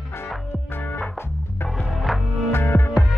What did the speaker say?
(no speech)